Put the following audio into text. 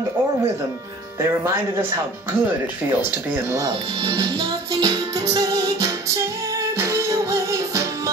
Or rhythm, they reminded us how good it feels to be in love. Nothing you can say can tear me away from.